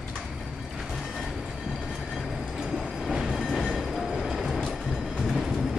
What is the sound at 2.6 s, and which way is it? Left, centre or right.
Train, centre.